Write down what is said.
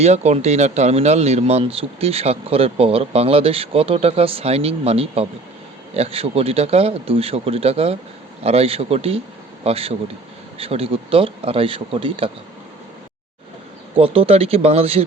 Container terminal নির্মাণ চুক্তি স্বাক্ষরের পর বাংলাদেশ কত টাকা সাইনিং মানি পাবে? 100 কোটি টাকা, 200 কোটি টাকা, 250 কোটি, 500 কোটি। সঠিক উত্তর 250 কোটি টাকা। কত তারিখে বাংলাদেশের